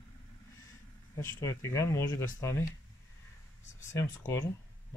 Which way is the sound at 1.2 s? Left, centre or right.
Centre.